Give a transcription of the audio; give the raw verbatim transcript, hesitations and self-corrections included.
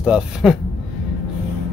Stuff.